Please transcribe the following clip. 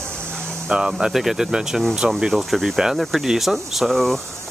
I think I did mention some Beatles tribute band. They're pretty decent, so.